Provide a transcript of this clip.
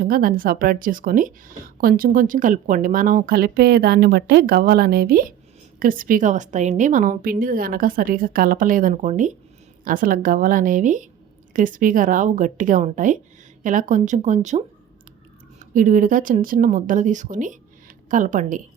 దాన్ని సపరేట్ చేసుకొని కొంచెం కొంచెం కలుపుకోండి. మనం కలిపే దాన్ని బట్టే గవ్వలు అనేవి క్రిస్పీగా వస్తాయండి. మనం పిండి కనుక సరిగా కలపలేదనుకోండి, అసలు గవ్వలు అనేవి క్రిస్పీగా రావు, గట్టిగా ఉంటాయి. ఇలా కొంచెం కొంచెం విడివిడిగా చిన్న చిన్న ముద్దలు తీసుకొని కలపండి.